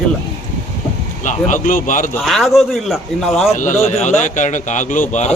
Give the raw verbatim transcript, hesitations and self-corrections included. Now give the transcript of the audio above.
ಇಲ್ಲ. ಇಲ್ಲ, ಆಗ್ಲೂ ಬಾರ್ದು. ಆಗೋದು ಇಲ್ಲ, ಇನ್ನು ನಾವು ಆಗೋಕ್ ಬಿಡೋದು ಇಲ್ಲ. ಅಲ್ಲ, ಯಾವುದೇ ಕಾರಣಕ್ಕೆ ಆಗ್ಲೂ ಬಾರ್ದು.